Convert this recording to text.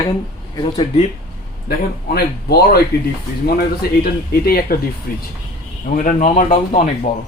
দেখেন এটা হচ্ছে ডিপ, দেখেন অনেক বড় একটি ডিপ ফ্রিজ, মনে হচ্ছে এটাই একটা ডিপ ফ্রিজ, এবং এটা নর্মালটাও কিন্তু অনেক বড়।